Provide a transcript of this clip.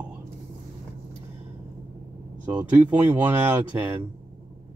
So 2.1 out of 10.